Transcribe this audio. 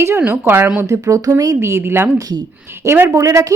এই জন্য কড়ার মধ্যে প্রথমেই দিয়ে দিলাম ঘি। এবার বলে রাখি,